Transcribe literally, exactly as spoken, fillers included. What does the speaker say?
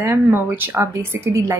Them, which are basically like.